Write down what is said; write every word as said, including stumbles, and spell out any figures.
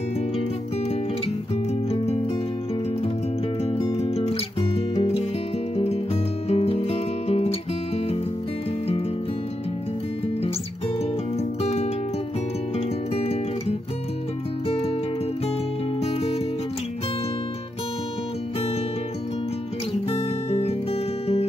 (no speech)